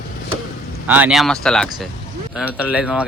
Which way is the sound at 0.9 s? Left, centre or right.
Centre.